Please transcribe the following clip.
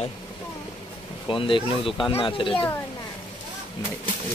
Phone देखने को दुकान में आते रहते। नहीं।